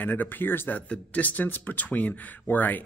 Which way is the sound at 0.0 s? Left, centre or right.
Left.